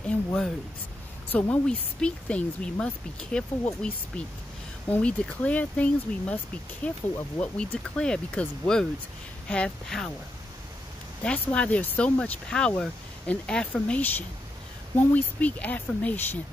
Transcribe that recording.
In words. So when we speak things, we must be careful what we speak. When we declare things, we must be careful of what we declare, because words have power. That's why there's so much power in affirmation. When we speak affirmation,